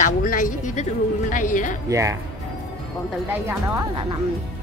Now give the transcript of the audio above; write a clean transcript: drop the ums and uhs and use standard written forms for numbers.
Đầu bên đây với cái đít lui bên đây gì đó. Dạ. Còn từ đây ra đó là nằm.